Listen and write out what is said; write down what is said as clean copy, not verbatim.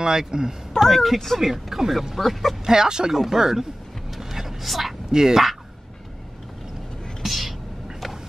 Like, Hey, come here, come here. Hey, I'll show you a bird. Slap. Yeah.